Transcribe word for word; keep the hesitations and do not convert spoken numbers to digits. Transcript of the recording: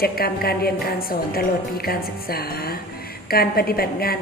จกรรมการเรียนการสอนตลอดปีการศึกษา การปฏิบัติงาน